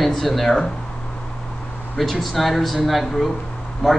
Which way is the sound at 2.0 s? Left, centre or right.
Centre.